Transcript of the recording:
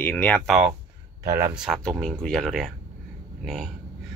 Ini atau dalam satu minggu ya lur ya. Ini.